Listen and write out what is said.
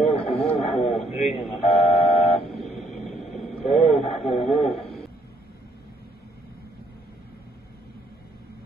Приняла.